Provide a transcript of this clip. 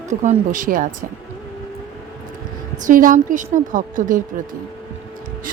ভক্তগণ বসিয়া আছেন। শ্রীরামকৃষ্ণ ভক্তদের প্রতি।